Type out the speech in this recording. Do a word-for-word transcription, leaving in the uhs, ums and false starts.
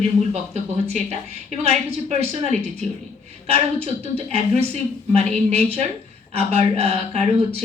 মূল বক্তব্য হচ্ছে এটা। এবং আরেকটা হচ্ছে পার্সোনালিটি থিওরি। কারো হচ্ছে অত্যন্ত অ্যাগ্রেসিভ মানে ইন নেচার, আবার কারো হচ্ছে।